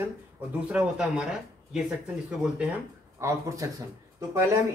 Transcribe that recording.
और दूसरा होता है हमारा ये सेक्शन जिसको बोलते हैं हम आउटपुट सेक्शन। तो पहले हम